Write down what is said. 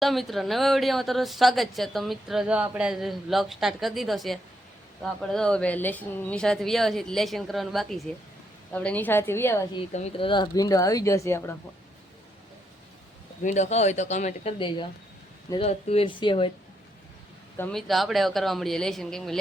તો મિત્રો, નવા વિડીયોમાં તમારું સ્વાગત છે. તો મિત્રો, જો આપણે બ્લોગ સ્ટાર્ટ કરી દીધો છે, તો આપણે જો હવે લેસન નિશાળથી વ્યાવા છીએ, લેસન કરવાનું બાકી છે. તો આપણે નિશાળથી વ્યાવા છીએ. તો મિત્રો, જો ભીંડો આવી ગયો છે આપણા. ભીંડો ખાવો હોય તો કમેન્ટ કરી દેજો, ને જો તુવેર છે હોય તો. મિત્રો, આપણે હવે કરવા મળીએ લેસન, કેમ કે.